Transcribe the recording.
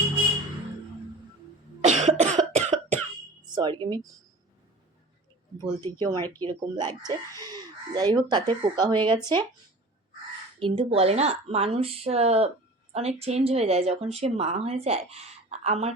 Sorry, আমি বলতে গিয়েও আমার কীরকম লাগছে। যাই হোক, তাতে পোকা হয়ে গেছে। কিন্তু বলে না, মানুষ অনেক চেঞ্জ হয়ে যায় যখন সে মা হয়ে যায়। আমার।